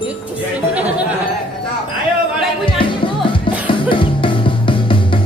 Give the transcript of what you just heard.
Ayo, Ibu nyanyi, Bu.